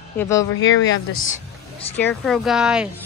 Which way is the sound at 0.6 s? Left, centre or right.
Left.